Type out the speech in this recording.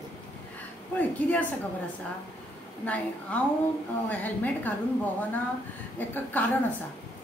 पळय कितें आसा खबर आसा, नाय हांव हेल्मेट घालून भोंवना हेका कारण आसा.